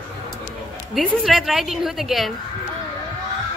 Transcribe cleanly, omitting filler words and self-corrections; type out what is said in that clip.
This is Red Riding Hood again.